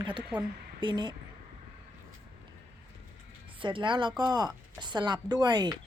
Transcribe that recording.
ค่ะทุกคนปีนี้ เสร็จแล้วเราก็สลับด้วย